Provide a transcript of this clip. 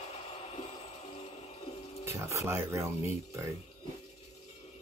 Can't fly around me, bro.